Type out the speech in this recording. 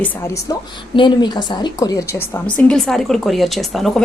శారీస్లో నేను మీకు ఆ శారీ కొరియర్ చేస్తాను. సింగిల్ శారీ కూడా కొరియర్ చేస్తాను. ఒకవేళ.